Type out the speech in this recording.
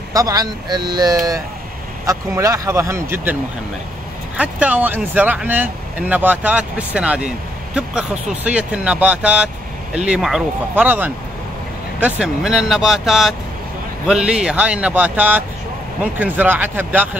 طبعا اكو ملاحظة هم جدا مهمة، حتى وان زرعنا النباتات بالسنادين تبقى خصوصية النباتات اللي معروفة. فرضا قسم من النباتات ظلية، هاي النباتات ممكن زراعتها بداخل.